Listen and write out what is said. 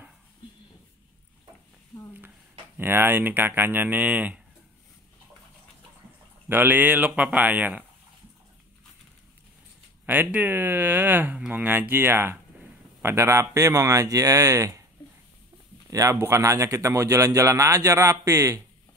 Ya, ini kakaknya nih. Dolly, look papa ya. Aduh, mau ngaji ya. Pada rapi mau ngaji eh. Ya, bukan hanya kita mau jalan-jalan aja rapi.